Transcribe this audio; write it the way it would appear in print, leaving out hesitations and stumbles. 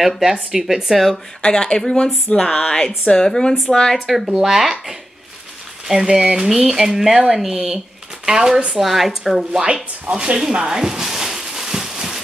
Nope, that's stupid. So I got everyone's slides. So everyone's slides are black. And then me and Melanie, our slides are white. I'll show you mine.